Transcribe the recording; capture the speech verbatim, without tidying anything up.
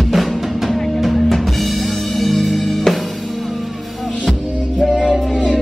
She came.